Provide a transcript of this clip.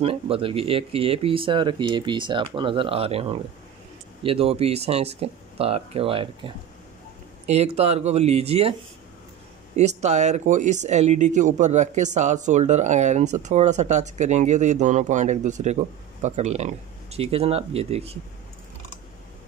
में बदल गई। एक ये पीस है और एक ये पीस है, आपको नज़र आ रहे होंगे। ये दो पीस हैं इसके तार के, वायर के। एक तार को लीजिए, इस तार को इस LED के ऊपर रख के साथ सोल्डर आयरन से थोड़ा सा टच करेंगे तो ये दोनों पॉइंट एक दूसरे को पकड़ लेंगे। ठीक है जनाब, ये देखिए।